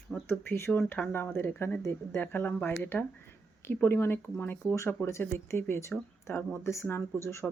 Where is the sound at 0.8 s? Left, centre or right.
Left.